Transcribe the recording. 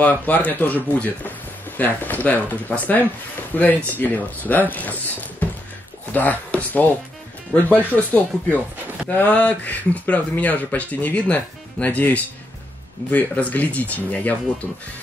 Парня тоже будет. Так, сюда его тоже поставим. Куда-нибудь. Или вот сюда. Сейчас. Куда? Стол. Вроде большой стол купил. Так, правда, меня уже почти не видно. Надеюсь, вы разглядите меня. Я вот он.